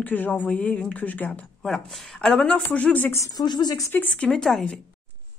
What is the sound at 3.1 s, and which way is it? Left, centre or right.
Speech, left.